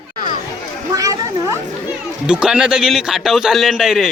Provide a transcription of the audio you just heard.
दुकानात गेली, खाटाव चालले डायरेक्ट.